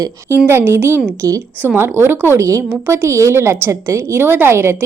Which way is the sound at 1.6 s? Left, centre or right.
Right.